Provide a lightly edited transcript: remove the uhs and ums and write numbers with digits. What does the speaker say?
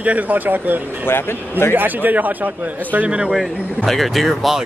Get his hot chocolate. What happened? You can actually get your hot chocolate. It's 30-minute wait. Tiger, do your vlog.